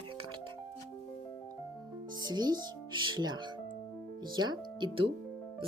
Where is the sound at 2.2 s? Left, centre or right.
Centre.